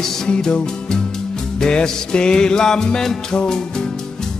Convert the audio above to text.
Sido de este lamento.